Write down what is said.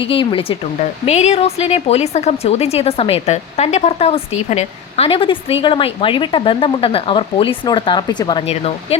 തിരികെയും വിളിച്ചിട്ടുണ്ട്. Mary റോസ്ലിനെ police സംഘം ചോദ്യം ചെയ്ത സമയത്ത് തന്റെ ഭർത്താവ് സ്റ്റീഫന് അനവധി സ്ത്രീകളുമായി വഴിവിട്ട ബന്ധമുണ്ടെന്ന് അവർ പോലീസിനോട് തറപ്പിച്ചു പറഞ്ഞിരുന്നു.